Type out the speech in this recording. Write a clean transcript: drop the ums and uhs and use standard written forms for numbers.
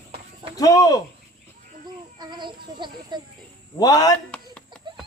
2, 1.